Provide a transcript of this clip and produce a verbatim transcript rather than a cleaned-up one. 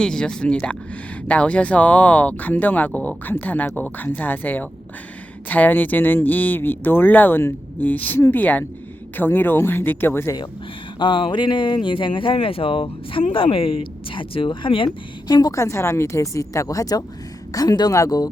주셨습니다. 나오셔서 감동하고 감탄하고 감사하세요. 자연이 주는 이 놀라운 이 신비한 경이로움을 느껴보세요. 어, 우리는 인생을 살면서 삼감을 자주 하면 행복한 사람이 될 수 있다고 하죠. 감동하고.